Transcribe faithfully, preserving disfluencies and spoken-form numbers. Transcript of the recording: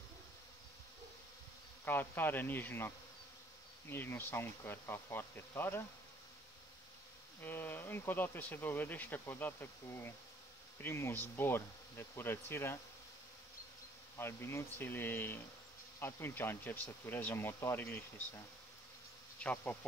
Ca atare nici nu, nici nu s-au încărcat foarte tare. Încă o dată se dovedește că odată cu primul zbor de curățire, albinuțele atunci încep să tureze motoarele și să ceapă.